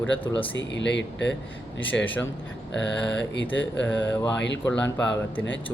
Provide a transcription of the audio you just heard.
തുളസി ഇലയിട്ടതിന് ശേഷം ഇത് വായിൽ കൊള്ളാൻ പാകത്തിന്.